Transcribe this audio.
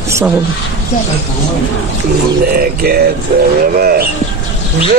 Sağ olun.